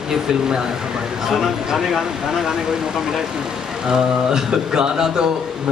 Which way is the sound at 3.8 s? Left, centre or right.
Right.